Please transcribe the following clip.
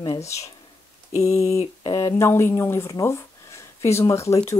Meses. E não li nenhum livro novo. Fiz uma releitura.